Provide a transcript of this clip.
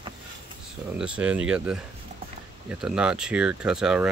So on this end, you got the notch here, cuts out around.